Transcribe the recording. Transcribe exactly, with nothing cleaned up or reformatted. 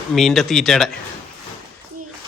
മീനിന്റെ തീറ്റയുടെ.